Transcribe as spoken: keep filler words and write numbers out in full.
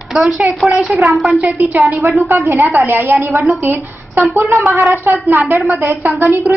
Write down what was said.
दोनशे एकोणऐंशी ग्रामपंचायतीच्या निवडणुका घेण्यात आल्या. या निवडणुकीत संपूर्ण महाराष्ट्रात नांदेडमध्ये संगणीकृत.